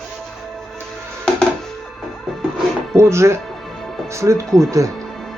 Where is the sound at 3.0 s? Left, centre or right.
Right.